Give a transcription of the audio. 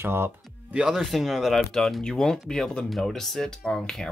Shop. The other thing that I've done, you won't be able to notice it on camera.